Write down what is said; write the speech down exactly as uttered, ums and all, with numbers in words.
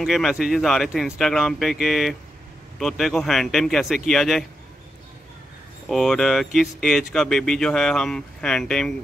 के मैसेजेस आ रहे थे इंस्टाग्राम पे कि तोते को हैंड टेम कैसे किया जाए और किस एज का बेबी जो है हम हैंड टेम।